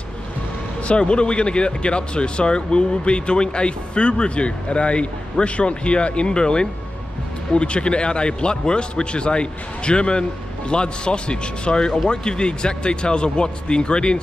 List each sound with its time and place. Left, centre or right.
0.8 s speech: left